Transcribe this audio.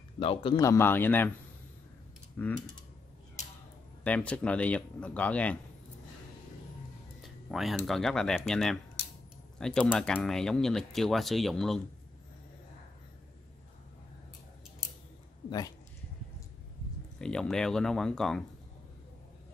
Độ cứng là M nha anh em. Tem sức nội địa Nhật rõ ràng. Ngoại hình còn rất là đẹp nha anh em. Nói chung là cần này giống như là chưa qua sử dụng luôn. Đây, cái dòng đeo của nó vẫn còn.